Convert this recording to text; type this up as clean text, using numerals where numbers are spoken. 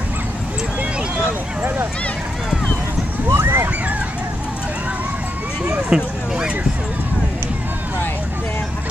Right.